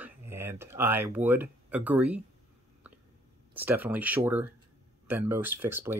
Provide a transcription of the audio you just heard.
And I would agree. It's definitely shorter than most fixed blade